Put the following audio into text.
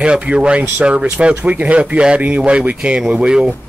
Help you arrange service. Folks, we can help you out any way we can, we will.